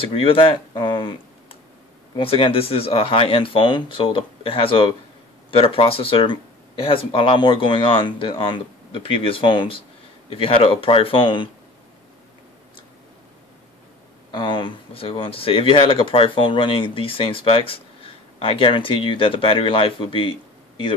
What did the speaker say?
Disagree with that. Once again, this is a high-end phone, so it has a better processor. It has a lot more going on than on the previous phones. If you had a prior phone, what's I going to say? If you had like a prior phone running these same specs, I guarantee you that the battery life would be either